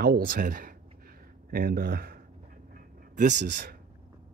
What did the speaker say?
Owl's head. And this is